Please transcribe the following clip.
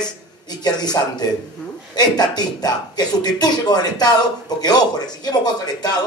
Izquierdizante, estatista, que sustituye con el Estado, porque ojo, le exigimos cosas al Estado.